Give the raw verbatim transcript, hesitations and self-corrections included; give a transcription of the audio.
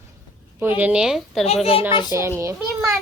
পইরা নিয়ে তারপরে না উঠে আমি। বিমান।